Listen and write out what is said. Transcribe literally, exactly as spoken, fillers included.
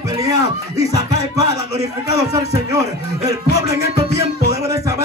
Pelear y sacar espada, glorificado sea el Señor. El pueblo en estos tiempos debe de saber.